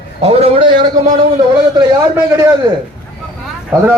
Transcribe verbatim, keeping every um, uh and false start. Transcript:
அவரை விட இறக்கமானவங்க இந்த உலகத்துல யாருமே கிடையாது. அதனால.